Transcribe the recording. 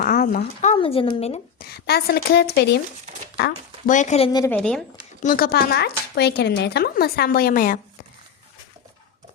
Alma. Alma canım benim. Ben sana kağıt vereyim. Al. Boya kalemleri vereyim. Bunun kapağını aç. Boya kalemleri, tamam mı? Sen boyama yap.